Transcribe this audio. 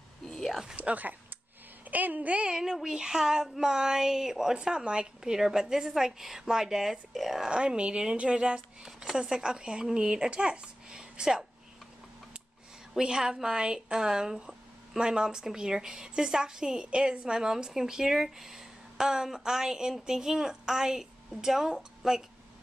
Yeah, okay. And then we have my, well, it's not my computer, but this is like my desk. I made it into a desk. So I was like, okay, I need a desk. So we have my mom's computer. This actually is my mom's computer. I am thinking I don't, like,